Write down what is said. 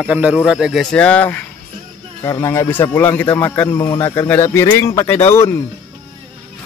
Makan darurat ya guys ya. Karena nggak bisa pulang, kita makan menggunakan nggak ada piring, pakai daun.